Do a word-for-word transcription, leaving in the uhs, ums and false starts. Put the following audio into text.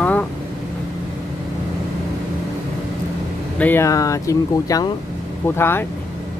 Đó. Đây là chim cu trắng, cu Thái.